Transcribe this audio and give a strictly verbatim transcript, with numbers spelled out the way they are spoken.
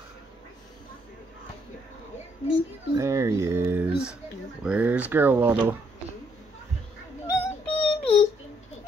There he is. Where's Girl Waldo?